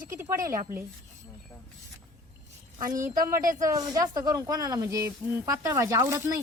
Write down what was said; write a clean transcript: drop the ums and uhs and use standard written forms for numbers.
किती पडेल आपले. आणि टमाट्याचं जास्त करून कोणाला म्हणजे पातळ भाजी आवडत नाही.